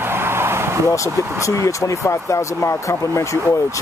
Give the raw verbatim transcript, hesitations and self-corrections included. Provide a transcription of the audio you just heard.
You also get the two-year, twenty-five thousand mile complimentary oil change.